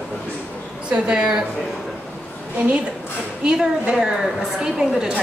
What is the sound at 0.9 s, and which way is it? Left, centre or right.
Speech, centre.